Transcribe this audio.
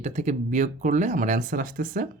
এটা থেকে বিয়োগ করলে আমার অ্যান্সার আসতেছে।